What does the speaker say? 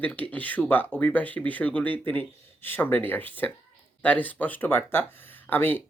Issue বা অভিবাসী বিষয়গুলি তিনি সামনে নিয়ে আসছেন। তার স্পষ্ট বার্তা, আমি